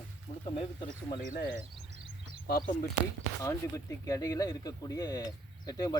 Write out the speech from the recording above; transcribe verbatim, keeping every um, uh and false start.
முழுக்க மேற்கு தொடர்ச்சி மலையில் பாப்பம்பட்டி ஆண்டிப்பட்டிக்கு இடையில இருக்கக்கூடிய எட்டயம்பாடி.